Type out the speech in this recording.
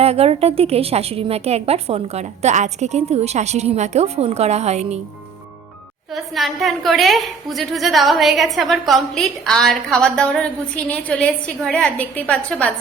11টার দিকে শাশুড়ি মাকে একবার ফোন করা। তো আজকে কিন্তু শাশুড়ি মাকেও ফোন করা হয়নি। তো স্নান টান করে পুজো টুজো দেওয়া হয়ে গেছে আবার কমপ্লিট, আর খাবার দাবার গুছিয়ে নিয়ে চলে এসেছি ঘরে। আর দেখতেই পাচ্ছ।